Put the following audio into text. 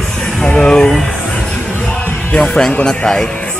Hello. Ito yung friend ko na Thai.